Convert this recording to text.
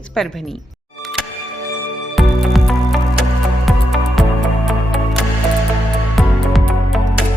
Parbhani.